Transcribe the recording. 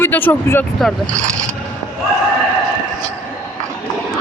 Video çok güzel tutardı.